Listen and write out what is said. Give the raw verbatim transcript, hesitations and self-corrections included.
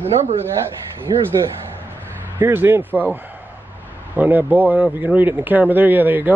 The number of that, here's the here's the info on that bowl. I don't know if you can read it in the camera there. Yeah, there you go.